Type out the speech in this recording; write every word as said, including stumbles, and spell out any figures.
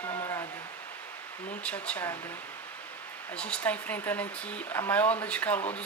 Namorada, muito chateada. A gente tá enfrentando aqui a maior onda de calor dos